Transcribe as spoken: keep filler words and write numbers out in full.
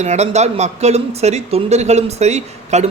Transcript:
நடந்தால் மக்களும் சரி, தொண்டர்களும் சரி கடும்.